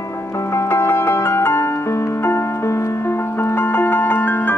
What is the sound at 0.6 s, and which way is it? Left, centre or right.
Music, left.